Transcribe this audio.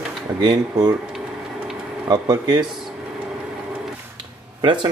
Again for uppercase. Press and